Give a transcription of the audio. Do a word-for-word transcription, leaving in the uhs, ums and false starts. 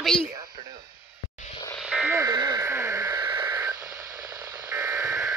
In the afternoon. No, no, finally.